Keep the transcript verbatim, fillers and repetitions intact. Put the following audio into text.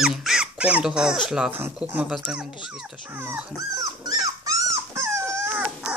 Komm doch auch schlafen. Guck mal, was deine Geschwister schon machen.